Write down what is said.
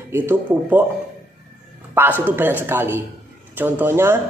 Itu pupuk palsu itu banyak sekali. Contohnya.